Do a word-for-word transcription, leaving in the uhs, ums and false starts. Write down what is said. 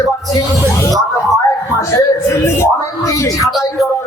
পাচ্ছি গত কয়েক মাসে অনেককেই ছাঁটাই করার।